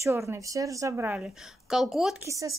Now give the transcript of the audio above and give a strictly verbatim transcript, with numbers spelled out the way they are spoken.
Черные все разобрали. Колготки со